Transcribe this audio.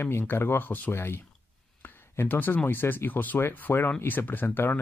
Mi encargo a Josué ahí. Entonces Moisés y Josué fueron y se presentaron.